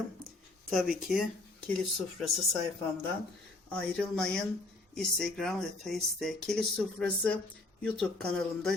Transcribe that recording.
Tabii ki Kilis Sofrası sayfamdan ayrılmayın. Instagram ve Face'te Kilis Sofrası, YouTube kanalımda.